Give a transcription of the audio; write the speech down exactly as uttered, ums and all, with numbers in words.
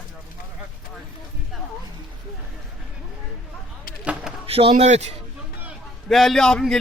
Şu anda evet. Değerli abim geliyor.